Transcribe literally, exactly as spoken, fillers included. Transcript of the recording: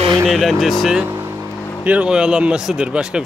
Oyun eğlencesi, bir oyalanmasıdır. Başka bir